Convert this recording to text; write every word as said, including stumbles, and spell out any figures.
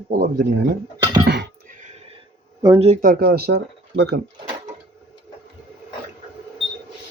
Olabilir yani. Öncelikle arkadaşlar bakın.